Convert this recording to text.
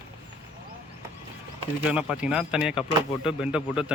இதுக்கு என்ன பார்த்தீங்கன்னா தனியாக கப்ளர் போட்டு பெண்டை போட்டு.